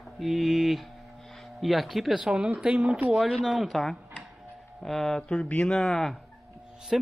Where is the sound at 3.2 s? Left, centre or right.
Centre.